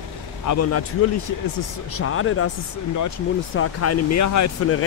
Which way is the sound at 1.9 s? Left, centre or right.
Left.